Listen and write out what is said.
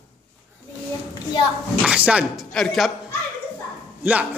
يا. أحسنت، اركب. لا.